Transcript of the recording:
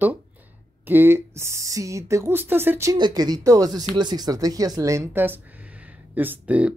Que si te gusta hacer chingaquedito, es decir, las estrategias lentas,